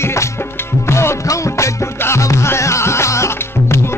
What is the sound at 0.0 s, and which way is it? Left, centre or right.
Music, left.